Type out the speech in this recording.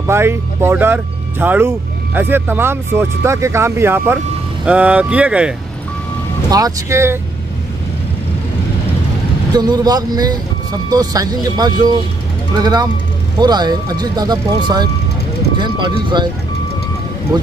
सफाई, पाउडर, झाड़ू, ऐसे तमाम स्वच्छता के काम भी यहाँ पर किए गए हैं। आज के जो नूरबाग में संतोष साइजिंग के पास जो प्रोग्राम हो रहा है, अजीत दादा पवार साहब, जयंत पाटिल साहब।